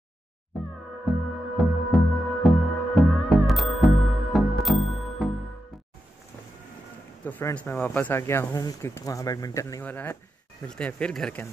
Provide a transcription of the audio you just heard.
तो फ्रेंड्स मैं वापस आ गया हूँ क्योंकि वहाँ बैडमिंटन नहीं हो रहा है। मिलते हैं फिर घर के अंदर।